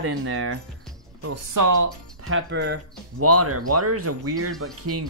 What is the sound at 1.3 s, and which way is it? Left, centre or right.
Speech, right.